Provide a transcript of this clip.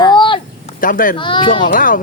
จำได้ช่วงออกเล่า